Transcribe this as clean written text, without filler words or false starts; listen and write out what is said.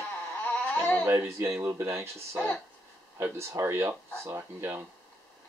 Yeah, my baby's getting a little bit anxious, so I hope this hurry up so I can go and